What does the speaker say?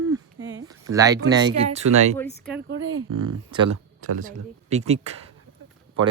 হ্যাঁ। লাইট নাই, কিচ্ছু নাই। পরিষ্কার করে। চলো চলো চলো, পিকনিক। পরে।